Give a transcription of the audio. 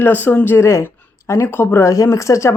लसूण, जिरे आणि खोबरं हे मिक्सरच्या.